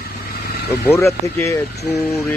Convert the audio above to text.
ভোর রাত থেকে চোর।